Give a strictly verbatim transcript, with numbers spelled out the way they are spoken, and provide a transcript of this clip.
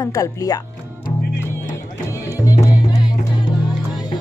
संकल्प लिया।